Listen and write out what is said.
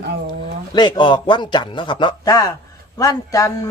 อ๋อ เลขออกวันจันทร์เนาะครับเนาะ จ้า วันจันทร์